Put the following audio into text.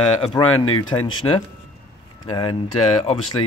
A brand new tensioner, and obviously